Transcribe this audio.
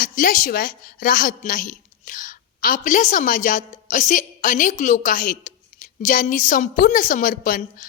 घातल्याशिवाय राहत नाही. आपल्या समाजात असे अनेक लोक आहेत ज्यांनी संपूर्ण समर्पण.